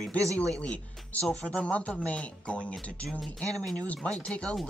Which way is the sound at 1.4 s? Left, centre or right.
Left.